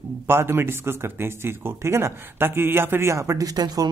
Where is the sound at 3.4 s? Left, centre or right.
Right.